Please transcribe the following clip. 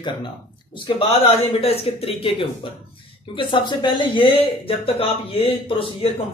करना। उसके बाद आ जाए बेटा इसके तरीके के ऊपर, क्योंकि सबसे पहले ये जब तक आप ये प्रोसीजर।